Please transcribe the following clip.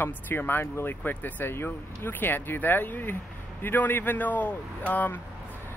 Comes to your mind really quick to say, you can't do that. You don't even know.